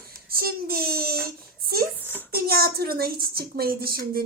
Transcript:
Şimdi siz dünya turuna hiç çıkmayı düşündünüz.